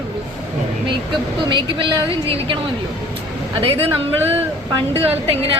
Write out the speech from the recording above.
Makeup ഇല്ലാതെ ജീവിക്കണമല്ലോ. അതായത് നമ്മൾ പണ്ട് കാലത്ത് എങ്ങനെയാണ്.